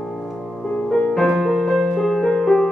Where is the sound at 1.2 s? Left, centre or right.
Centre.